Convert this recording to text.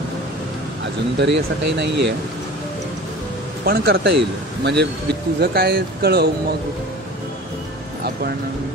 अजून तरी असं काही नाही आहे, पण करता येईल. म्हणजे तुझं काय कळव, मग आपण.